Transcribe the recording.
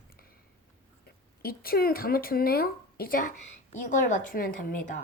2층 다 맞췄네요? 이제 이걸 맞추면 됩니다.